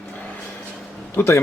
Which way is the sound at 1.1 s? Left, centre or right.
Left.